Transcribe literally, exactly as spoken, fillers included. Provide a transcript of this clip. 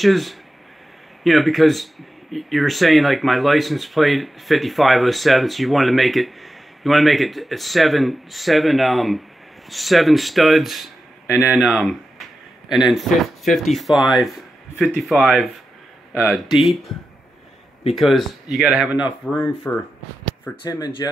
You know, because you were saying like my license plate fifty-five oh seven, so you wanted to make it, you want to make it seven, seven, um, seven studs, and then, um, and then fifty-five, fifty-five, uh, deep, because you gotta have enough room for, for Tim and Jeff.